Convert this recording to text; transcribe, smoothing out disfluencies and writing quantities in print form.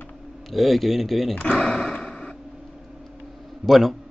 ¡Ey, que vienen, que vienen! Bueno.